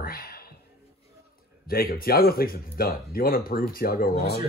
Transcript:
Jacob, Tiago thinks it's done. Do you want to prove Tiago wrong?